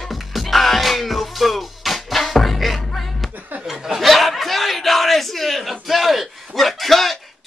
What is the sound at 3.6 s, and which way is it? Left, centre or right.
Chuckle, centre.